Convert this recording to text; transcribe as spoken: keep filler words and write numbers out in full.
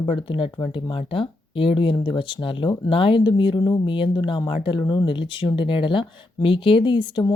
పడుతున్నటువంటి మాట ఏడు ఎనిమిది వచనాల్లో, నాయందు మీరును మీయందు నా మాటలును నిలిచియుండిన యెడల మీకేది ఇష్టమో.